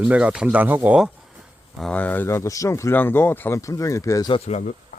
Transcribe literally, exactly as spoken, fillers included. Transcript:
열매가 단단하고 아, 이런 또 수정 분량도 다른 품종에 비해서 전라도.